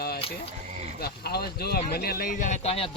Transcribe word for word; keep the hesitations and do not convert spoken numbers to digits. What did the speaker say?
છે. તો હાવજ જોવા મને લઈ જાય તો અહીંયા.